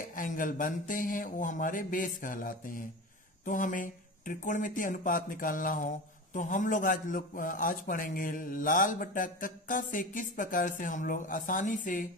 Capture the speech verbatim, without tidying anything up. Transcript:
Angle बनते हैं वो हमारे बेस कहलाते हैं। तो हमें त्रिकोणमितीय अनुपात निकालना हो तो हम लोग आज लोग आज पढ़ेंगे लाल बटा कक्का से किस प्रकार से हम लोग आसानी से।